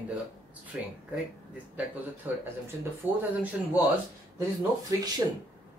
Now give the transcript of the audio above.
The string, correct? That was the third assumption. The fourth assumption was there is no friction.